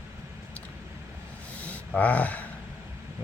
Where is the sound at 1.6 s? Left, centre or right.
Centre.